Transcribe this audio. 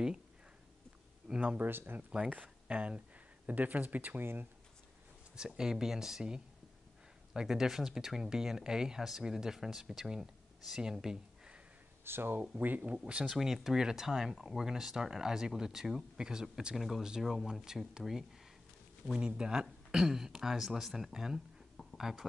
Numbers in length, and the difference between, let's say, A, B, and C, like the difference between B and A has to be the difference between C and B. So since we need 3 at a time, we're going to start at I is equal to 2 because it's going to go 0, 1, 2, 3. We need that. I is less than n, I plus.